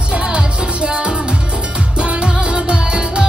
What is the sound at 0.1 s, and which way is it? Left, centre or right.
Music, right.